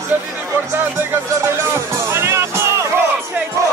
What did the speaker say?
Importante, hay que hacer relajo.